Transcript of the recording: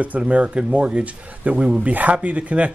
At American Mortgage that we would be happy to connect.